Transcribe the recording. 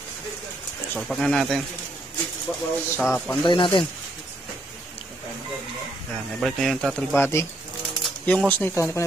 Salpak na natin. Sa pandray natin. Yan, ibalik na yung throttle body. Yung hose nito, hindi ko na.